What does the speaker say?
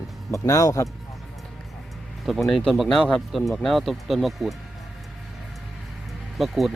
บักนาวครับ ต้นบักนาวต้นบักนาวครับต้นบักนาวต้นมะกรูด มะกรูด